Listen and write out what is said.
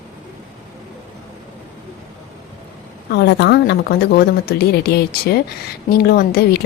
அவ்வளோதான், நமக்கு வந்து கோதுமை துள்ளி ரெடி ஆயிடுச்சு. நீங்களும் வந்து வீட்டில்.